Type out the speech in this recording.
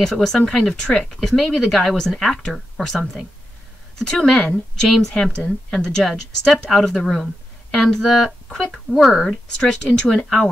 If it was some kind of trick, if maybe the guy was an actor or something. The two men, James Hampton and the judge, stepped out of the room, and the quick word stretched into an hour.